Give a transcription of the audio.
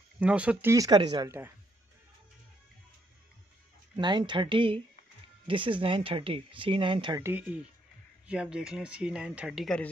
930 का रिज़ल्ट है। 930, this is 930, C930E। ये आप देख लें C930 का।